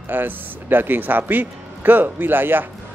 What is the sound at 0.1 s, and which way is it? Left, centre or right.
Speech, right.